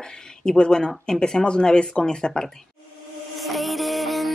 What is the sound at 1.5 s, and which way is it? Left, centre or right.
Speech, left.